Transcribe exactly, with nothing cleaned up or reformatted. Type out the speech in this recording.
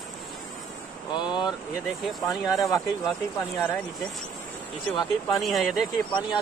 और ये देखिए पानी आ रहा है, वाकई वाकई पानी आ रहा है नीचे, नीचे वाकई पानी है। ये देखिए पानी आ।